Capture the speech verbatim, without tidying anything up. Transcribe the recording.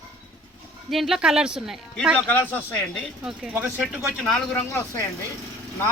దీంట్లో కలర్స్ ఉన్నాయి. వీటిలో కలర్స్ వస్తాయండి. ఓకే. ఒక సెట్కి వచ్చి నాలుగు రంగులు వస్తాయండి.